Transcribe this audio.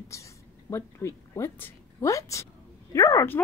What? Wait, what? What? Yeah, it's